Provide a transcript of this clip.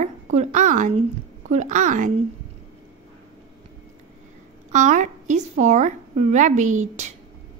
Quran, Quran. R is for rabbit.